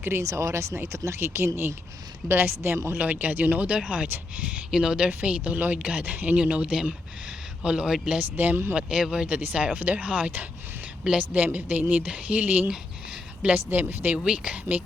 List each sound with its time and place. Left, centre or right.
0.2 s speech: right
2.2 s speech: right
3.0 s speech: right
5.4 s speech: right; by 7.9 s centre
8.2 s speech: right
8.7 s speech: centre
9.2 s speech: right